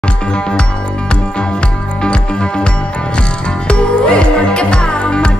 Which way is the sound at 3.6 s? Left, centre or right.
Left.